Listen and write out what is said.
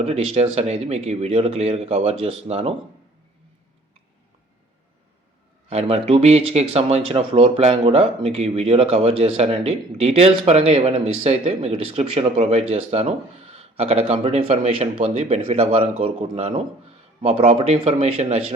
Distance అనేది మీకు ఈ వీడియోలో క్లియర్గా కవర్ చేస్తున్నాను. అండ్ మన 2 బిహెచ్కేకి సంబంధించిన ఫ్లోర్ ప్లాన్ కూడా మీకు ఈ వీడియోలో కవర్ చేశానండి. డీటెయిల్స్ పరంగా ఏమైనా మిస్ అయితే మీకు డిస్క్రిప్షన్లో ప్రొవైడ్ చేస్తాను. అక్కడ కంప్లీట్ ఇన్ఫర్మేషన్ పొంది బెనిఫిట్ అవ్వాలని కోరుకుంటున్నాను. మా ప్రాపర్టీ ఇన్ఫర్మేషన్ నచ్చిన.